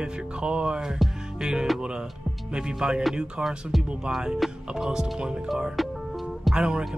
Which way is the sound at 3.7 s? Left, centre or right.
Centre.